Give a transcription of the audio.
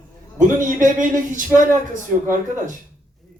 Bunun İBB ile hiçbir alakası yok arkadaş.